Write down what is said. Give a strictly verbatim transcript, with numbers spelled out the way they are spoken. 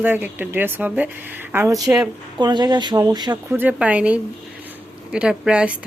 একটা ড্রেস হবে। আর হচ্ছে কোনো জায়গায় সমস্যা খুঁজে পাইনি। এটার প্রাইস।